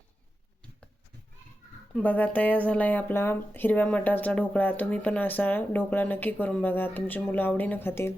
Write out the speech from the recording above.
बघा, तयार झाला आहे आपला हिरव्या मटारचा ढोकळा. तुम्ही पण असा ढोकळा नक्की करून बघा, तुमची मुलं आवडीनं खातील.